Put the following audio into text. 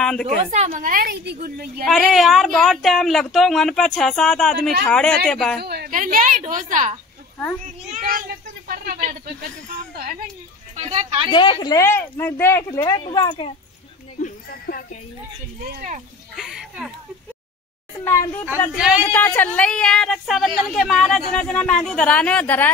डोसा मंगा रही थी गुल्लू। अरे यार बहुत टाइम लगतो वन पर 6-7 आदमी ठाड़े थे बाहर। कर ले आई डोसा। हाँ? देख ले, मैं देख ले बुआ के। मेहंदी प्रतियोगिता चल रही है रक्षाबंधन के मारा, जना जना मेहंदी धराने धरा।